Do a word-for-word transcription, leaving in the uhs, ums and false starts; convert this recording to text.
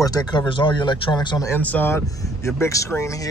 That covers all your electronics on the inside, your big screen here.